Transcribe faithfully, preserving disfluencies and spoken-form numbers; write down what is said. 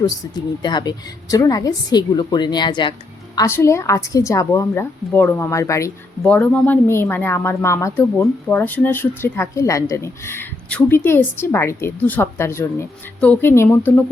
প্রস্তুতি নিতে হবে। চলুন আগে সেগুলো করে নেওয়া যাক। আসলে আজকে যাব আমরা বড় মামার বাড়ি। বড় মামার মেয়ে মানে আমার মামাতো বোন পড়াশোনার সূত্রে থাকে লন্ডনে, ছুটিতে এসছে বাড়িতে দু সপ্তাহের জন্যে। তো ওকে নেমন্তন্ন।